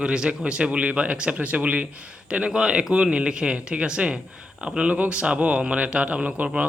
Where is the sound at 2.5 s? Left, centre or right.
Centre.